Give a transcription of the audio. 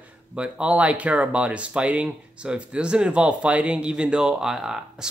But all I care about is fighting. So if it doesn't involve fighting, even though I